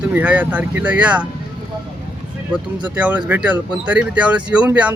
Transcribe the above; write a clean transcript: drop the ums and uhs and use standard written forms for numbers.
तुम्ही ह्या या तारखेला या व तुमचं त्यावेळेस भेटेल, पण तरी बी त्यावेळेस येऊन बी.